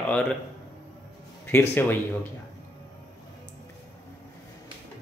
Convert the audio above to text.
और फिर से वही हो गया।